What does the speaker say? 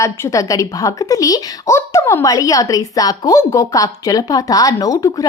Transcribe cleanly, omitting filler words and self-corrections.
ರಾಜ್ಯದ ಗಡಿ ಭಾಗದಲ್ಲಿ ಉತ್ತಮ ಮಳೆಯಾದರೆ ಸಾಕು, ಗೋಕಾಕ್ ಜಲಪಾತ ನೋಡುಗರ.